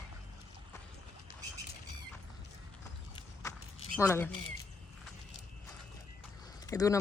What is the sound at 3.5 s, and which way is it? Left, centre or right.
Walk, centre.